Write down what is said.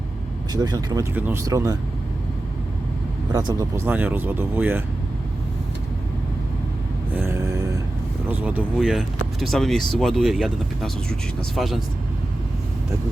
70 km w jedną stronę. Wracam do Poznania, rozładowuję. Rozładowuję. W tym samym miejscu ładuję i jadę na 15 zrzucić na Swarzędz. Tak.